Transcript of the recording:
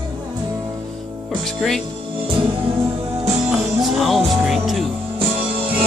Works great. Sounds great too.